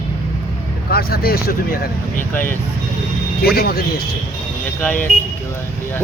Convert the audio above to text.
কার সাথে এসছো তুমি এখানে? আমি একাই এসেছি। কে তোমাকে নিয়ে এসছে? আমি একাই এসেছি, কেউ নিয়ে।